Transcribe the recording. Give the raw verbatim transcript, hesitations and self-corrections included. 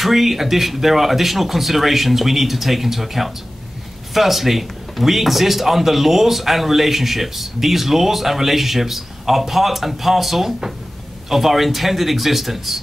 Three addition, there are additional considerations we need to take into account. Firstly, we exist under laws and relationships. These laws and relationships are part and parcel of our intended existence.